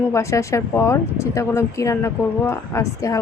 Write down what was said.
বাসায় আসার পর চিন্তা করলাম কী রান্না করব আজকে।